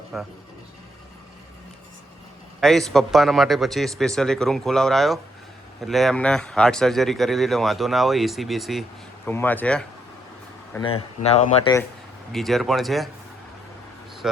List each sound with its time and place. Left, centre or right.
0.1 s speech: centre
2.6 s speech: centre; by 11.7 s left
12.3 s speech: centre